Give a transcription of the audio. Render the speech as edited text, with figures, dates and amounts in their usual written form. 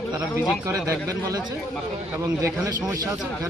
তারা ভিজিট করে দেখবেন বলেছে এবং যেখানে সমস্যা আছে ওখানে।